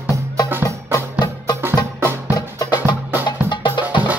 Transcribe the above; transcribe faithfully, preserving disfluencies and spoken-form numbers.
(no speech)